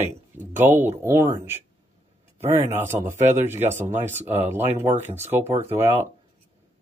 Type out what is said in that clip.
Gold, orange. Very nice on the feathers. You got some nice line work and sculpt work throughout.